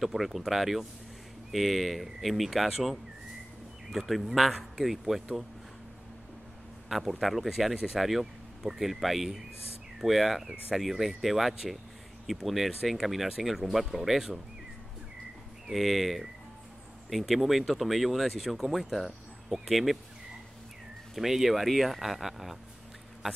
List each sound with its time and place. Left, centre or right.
0.0 s speech: centre
6.9 s speech: centre
15.7 s speech: centre
21.1 s speech: centre